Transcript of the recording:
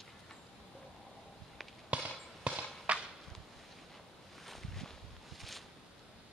(no speech)